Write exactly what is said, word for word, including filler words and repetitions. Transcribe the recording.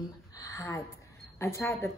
Hot. I tried to